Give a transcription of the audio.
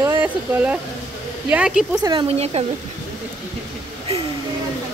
De su color. Yo aquí puse las muñecas.